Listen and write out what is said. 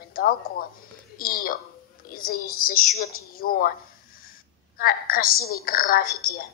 Документалку и за счет ее красивой графики.